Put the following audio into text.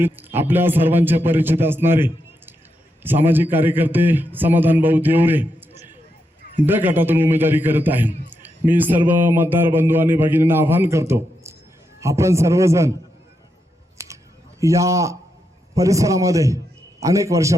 आपल्या सर्वांचे परिचित असणारे सामाजिक कार्यकर्ते समाधान भाऊ देवरे ड गटातून उमेदवारी करत आहे. मी सर्व मतदार बंधू आणि भगिनींना आवाहन करतो, आपण सर्वजण या परिसरामध्ये अनेक वर्ष.